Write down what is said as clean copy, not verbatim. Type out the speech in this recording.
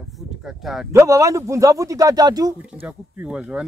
Futi katatu. Ndobva vandibvunza futi katatu. Kuti ndakupiwa.